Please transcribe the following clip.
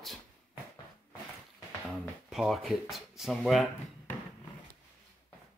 And park it somewhere.